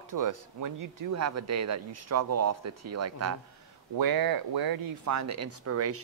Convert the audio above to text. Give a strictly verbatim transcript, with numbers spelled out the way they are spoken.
To us, when you do have a day that you struggle off the tee like that, where where do you find the inspiration?